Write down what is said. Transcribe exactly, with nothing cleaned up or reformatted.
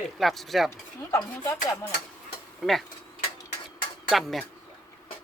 ลาบแซ่บ อืมต่ำหูแซ่บๆมัน ๆแม่จำแม่